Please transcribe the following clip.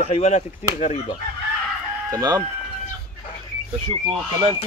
حيوانات كثير غريبة. تمام؟ بشوفوا كمان في.